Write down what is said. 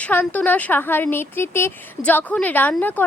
সান্ত্বনা সাহার নেতৃত্বে যখন রান্না।